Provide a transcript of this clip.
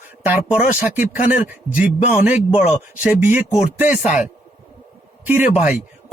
তারপরও শাকিব খানের জিহ্বা অনেক বড়, সে বিয়ে করতেই চায়। কিরে ভাই?